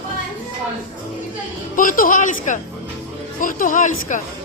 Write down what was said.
Португальська. Португальська.